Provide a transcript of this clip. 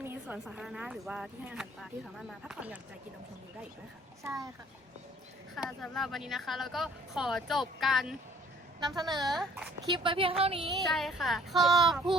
มีสวนสาธารณะหรือว่าที่ให้อาหารปลาที่สามารถมาพักผ่อนหย่อนใจกินลมชมวิวได้อีกด้วยค่ะ ใช่ค่ะ ค่ะสำหรับวันนี้นะคะ เราก็ขอจบการ นำเสนอคลิปไปเพียงเท่านี้ ใช่ค่ะ ขอบคุณ